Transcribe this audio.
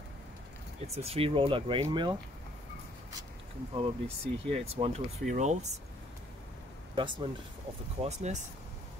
It's a 3-roller grain mill. You can probably see here it's 1, 2, 3 rolls. Adjustment of the coarseness.